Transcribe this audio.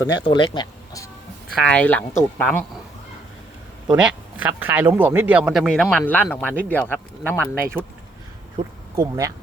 ตัวเนี้ยตัวเล็กเนี่ย คลายหลังตูดปั๊ม ตัวเนี้ยครับคลายหลวมๆนิดเดียวมันจะมีน้ำมันลั่นออกมานิดเดียวครับ น้ำมันในชุดกลุ่มเนี้ย